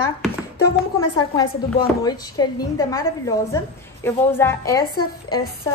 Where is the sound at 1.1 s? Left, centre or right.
Centre.